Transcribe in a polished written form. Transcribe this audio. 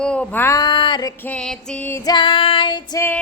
ભાર ખેંચી જાય છે.